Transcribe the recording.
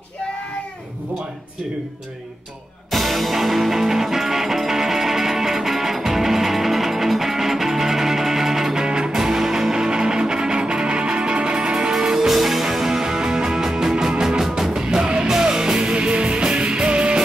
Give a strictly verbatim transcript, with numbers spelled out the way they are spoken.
One, two, three, four.